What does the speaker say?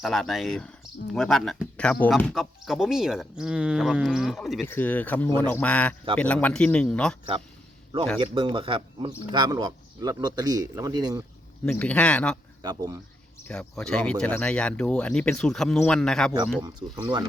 ตลาดในห้วยพัดน่ะ ครับผม กับบ่มีว่าซั่น อื ครับว่า ม มันสิเป็น นี่คือคำนวณออกมา ครับ เป็นรางวัลที่หนึ่งเนาะ ครับลองเฮ็ดเบิ่งบ่ครับ มันค่ามันออกลอตเตอรี่รางวัลที่หนึ่ง 1 ถึง 5เนาะ ครับผม ครับก็ใช้วิจารณญาณดู อันนี้เป็นสูตรคำนวณนะครับผม ครับผมสูตรคำนวณ